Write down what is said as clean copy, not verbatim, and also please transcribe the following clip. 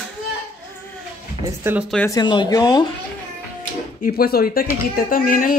Este lo estoy haciendo yo. Y pues ahorita que quité también.